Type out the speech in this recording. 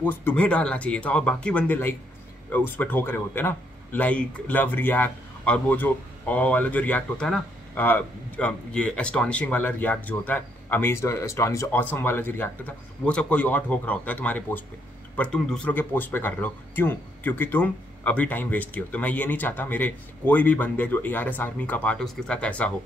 Post तुम्हें डालना चाहिए था और बाकी बंदे लाइक उस पर ठोक रहे होते हैं ना, like, love, react, और वो जो ऑ वाला जो रिएक्ट होता है ना, ये एस्टॉनिशिंग वाला रिएक्ट जो होता है, amazed, astonish, awesome वाला जो रिएक्ट होता है, वो सब कोई और ठोक रहा होता है तुम्हारे पोस्ट पे, पर तुम दूसरों के पोस्ट पे कर रहे हो। क्यों? क्योंकि तुम अभी टाइम वेस्ट किए हो। तो मैं ये नहीं चाहता मेरे कोई भी बंदे जो ARS army का पार्ट है उसके साथ ऐसा हो।